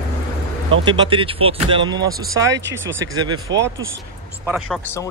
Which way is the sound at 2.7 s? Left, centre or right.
Right.